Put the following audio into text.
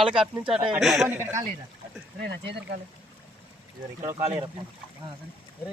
వాళ్ళకి అటు నుంచి అటే. ఇక్కడ కాలేరా రే, నా చేతులు కాలే. ఇక్కడ కాలేరా.